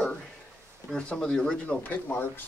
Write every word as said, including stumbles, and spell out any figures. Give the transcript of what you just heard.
Here's some of the original pick marks.